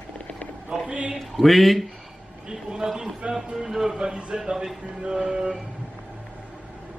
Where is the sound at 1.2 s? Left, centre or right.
Centre.